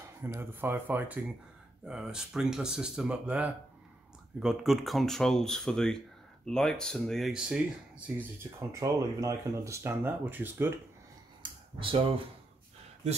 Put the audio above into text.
You know, the firefighting sprinkler system up there. You've got good controls for the lights and the AC. It's easy to control, even I can understand that, which is good. So this